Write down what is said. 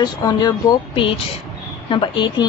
On your book page number 18.